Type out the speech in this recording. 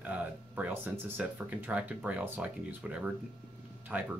BrailleSense is set for contracted Braille, so I can use whatever type or